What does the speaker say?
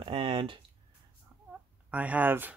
And I have